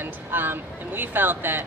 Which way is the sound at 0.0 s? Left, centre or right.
Right.